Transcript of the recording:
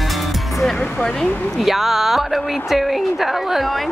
Is it recording? Yeah. What are we doing, Dallin? We're going